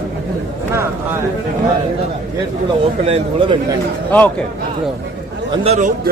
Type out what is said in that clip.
Gate కూడా open అయింది కూడా పెట్టండి. ఓకే. అందరూ.